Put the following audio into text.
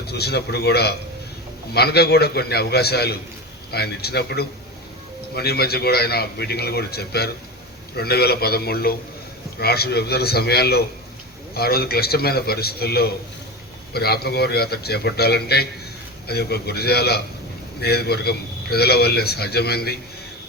చూసినప్పుడు కూడా మనకు కూడా కొన్ని అవకాశాలు ఆయన ఇచ్చినప్పుడు మన ఈ మధ్య కూడా ఆయన మీటింగ్లు కూడా చెప్పారు. 2013లో రాష్ట్ర విభజన సమయంలో ఆ రోజు క్లిష్టమైన పరిస్థితుల్లో మరి ఆత్మగౌరవ యాత్ర చేపట్టాలంటే అది ఒక గురజాల నియోజకవర్గం ప్రజల వల్లే సాధ్యమైంది.